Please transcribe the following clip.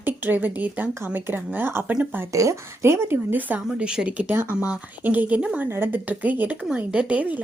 கார்த்திக் ரேவதியை தான் காமிக்கிறாங்க. அப்படின்னு பார்த்து ரேவதி வந்து சாமுண்டீஸ்வரி கிட்ட, அம்மா இங்கே என்னம்மா நடந்துட்டு இருக்கு, எதுக்குமா இந்த தேவையில்லாத